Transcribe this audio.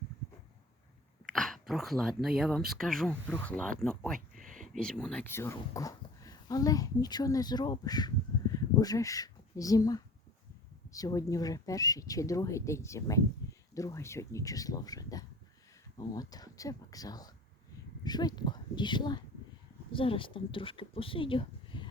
А, прохладно, я вам скажу, прохладно. Ой, візьму на цю руку. Але нічого не зробиш. Уже ж зима. Сьогодні вже перший чи другий день зими. Друге сьогодні число вже, да? От, це вокзал. Швидко дійшла. Зараз там трошки посидю.